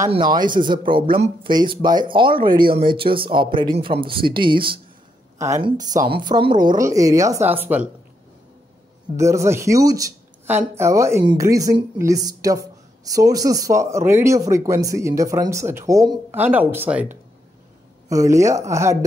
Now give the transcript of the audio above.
And noise is a problem faced by all radio amateurs operating from the cities and some from rural areas as well. There is a huge and ever-increasing list of sources for radio frequency interference at home and outside. Earlier, I had